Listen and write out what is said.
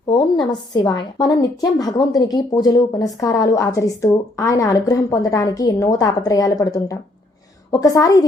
ఓం నమః శివాయ. మనం నిత్యం భగవంతునికి పూజలు పునస్కారాలు ఆచరిస్తూ ఆయన అనుగ్రహం పొందడానికి ఎన్నో తాపత్రయాలు పడుతుంటాం. ఒకసారి ఇది